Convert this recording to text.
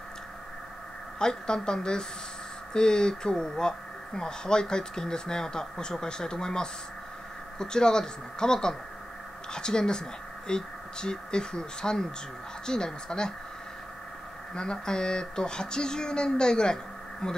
はい、タンタンです。今日は、ハワイ買い付け品ですね。またご紹介したいと思います。こちらがですね、カマカの8弦ですね。HF38 になりますかね。80年代ぐらいのモデ